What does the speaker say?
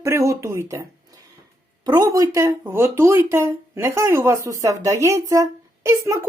Приготуйте. Пробуйте, готуйте, нехай у вас усе вдається і смакуйте.